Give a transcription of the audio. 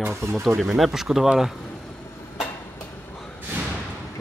Pod motorjem je nepoškodovana.